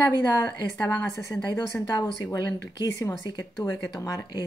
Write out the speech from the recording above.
Navidad estaban a 62 centavos y huelen riquísimo, así que tuve que tomar.